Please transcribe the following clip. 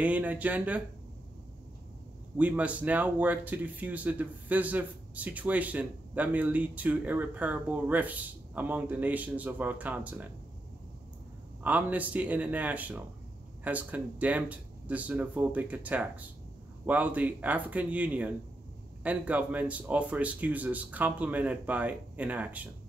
Main agenda, we must now work to defuse a divisive situation that may lead to irreparable rifts among the nations of our continent. Amnesty International has condemned the xenophobic attacks, while the African Union and governments offer excuses complemented by inaction.